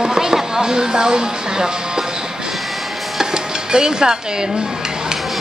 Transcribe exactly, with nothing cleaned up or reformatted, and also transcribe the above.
Okay na po. Bawal pa. Yeah. Ito yung sa akin.